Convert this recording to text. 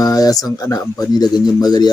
Ya san ana amfani da ganyen magarya.